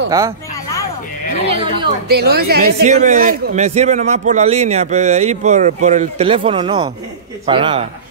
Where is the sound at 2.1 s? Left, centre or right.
Right.